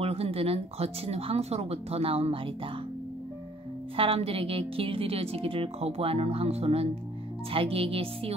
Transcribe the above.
흔드는 거친 황소로부터 나온 말이다. 사람들에게 길들여지기를 거부하는 황소는 자기에게 씌운